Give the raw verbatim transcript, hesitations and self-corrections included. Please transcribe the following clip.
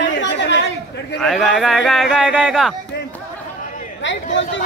आएगा आएगा आएगा आएगा आएगा आएगा।